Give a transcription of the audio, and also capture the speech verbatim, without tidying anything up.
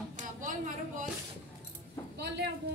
हाँ, बॉल मारो, ball ball ले आओ।